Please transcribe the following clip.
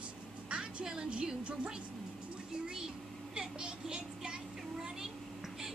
I challenge you to race me. What'd you read? The Egghead's Guide to Running?